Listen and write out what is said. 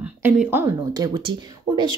And we all know ke ukuthi.